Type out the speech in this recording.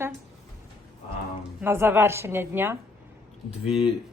На завершення дня. Дві.